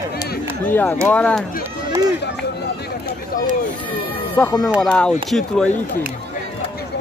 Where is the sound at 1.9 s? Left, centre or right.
Centre.